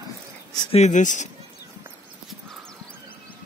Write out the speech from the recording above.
See this.